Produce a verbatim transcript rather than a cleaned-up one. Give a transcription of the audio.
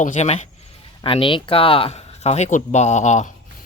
งใช่ไหม อันนี้ก็เขาให้ขุดบ่อ